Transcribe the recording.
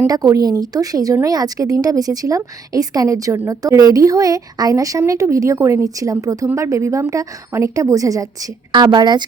করিয়ে নিই। তো সেই জন্যই আজকে দিনটা বেঁচেছিলাম এই স্ক্যানের জন্য। তো রেডি হয়ে আয়নার সামনে একটু ভিডিও করে নিচ্ছিলাম। প্রথমবার বেবি বাম্পটা অনেকটা বোঝা যাচ্ছে। আবার আজ।